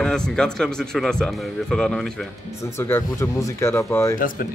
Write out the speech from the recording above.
Einer ist ein ganz klein bisschen schöner als der andere, wir verraten aber nicht wer. Es sind sogar gute Musiker dabei. Das bin